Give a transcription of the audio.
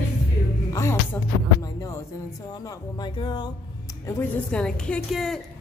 I have something on my nose, and so I'm out with my girl, and we're just gonna kick it.